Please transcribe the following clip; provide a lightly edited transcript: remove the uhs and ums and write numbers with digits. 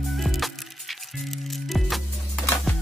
(no speech)